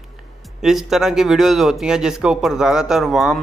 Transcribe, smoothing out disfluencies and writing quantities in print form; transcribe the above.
इस तरह की वीडियोज़ होती हैं जिसके ऊपर ज़्यादातर अवाम।